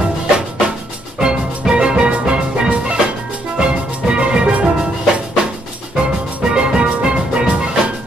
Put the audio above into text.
(no speech)